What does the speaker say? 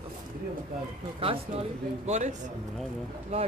No kasno, ali bore se. Da.